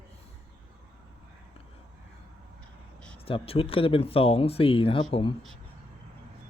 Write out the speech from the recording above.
จับชุดก็จะเป็น2 4นะครับผม